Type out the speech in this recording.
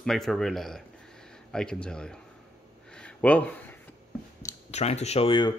My favorite leather, I can tell you. Well, trying to show you.